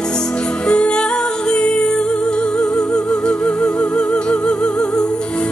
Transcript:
Love you.